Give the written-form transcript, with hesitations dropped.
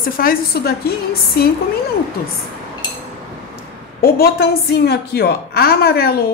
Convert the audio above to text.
Você faz isso daqui em 5 minutos. O botãozinho aqui, ó, amarelo.